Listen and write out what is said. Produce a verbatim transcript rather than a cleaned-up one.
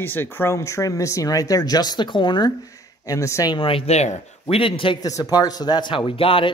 Piece of chrome trim missing right there, just the corner, and the same right there. We didn't take this apart, so that's how we got it.